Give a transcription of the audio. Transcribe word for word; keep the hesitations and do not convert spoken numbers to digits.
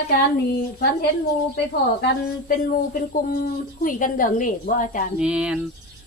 อาจารย์นี่ฝันเห็นหมู่ไปพ้อกันเป็นหมู่เป็นกลุ่มคุยกันเรื่องเลขบ่อาจารย์ แม่น